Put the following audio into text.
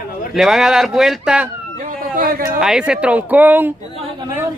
Le van a dar vuelta a ese troncón.